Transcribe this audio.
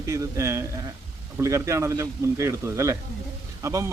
ചെയ്ത് പുള്ളിക്കാരത്തിയാണ് അതിന്റെ മുൻകൈ എടുത്തത് അല്ലേ? അപ്പം.